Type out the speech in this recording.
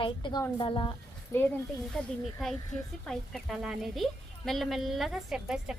టైట్గా ఉండాలా లేదంటే ఇంకా దీన్ని టైట్ చేసి పైకి కట్టాలా అనేది మెల్లమెల్లగా step by step.